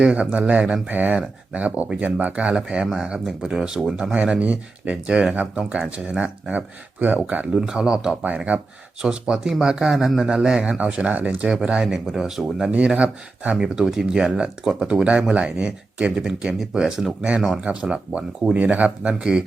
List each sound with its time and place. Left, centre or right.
0.1 s speech: centre
4.1 s speech: centre
13.0 s speech: centre